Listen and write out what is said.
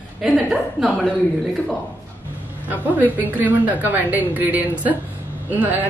എന്നിട്ട് നമ്മൾ വീഡിയോയിലേക്ക് പോകാം. അപ്പോൾ വിപ്പിംഗ് ക്രീം ഉണ്ടാക്കാൻ വേണ്ട ഇൻഗ്രീഡിയൻസ്.